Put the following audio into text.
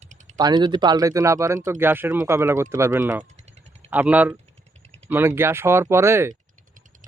পানি যদি পাল্টাইতে না পারেন তো গ্যাসের মোকাবেলা করতে পারবেন না। আপনার মানে গ্যাস হওয়ার পরে।